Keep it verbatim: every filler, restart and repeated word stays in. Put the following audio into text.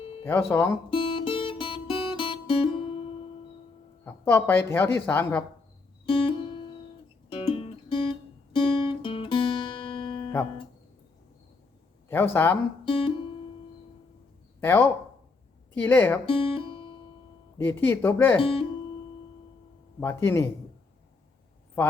แถวสอง ครับต่อไปแถวที่สามครับ ครับ แถวสาม แถว ที่เล่ครับ ดีดที่ตบเล่ บาทที่นี่ ฟา